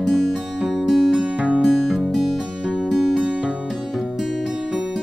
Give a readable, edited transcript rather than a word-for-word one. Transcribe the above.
(no speech)